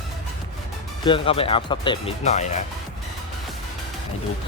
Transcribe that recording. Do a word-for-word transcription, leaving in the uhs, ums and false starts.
เครื่องก็ไป up step นิดหน่อยนะ ให้ดู